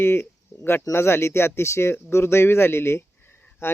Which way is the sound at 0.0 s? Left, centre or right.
Left.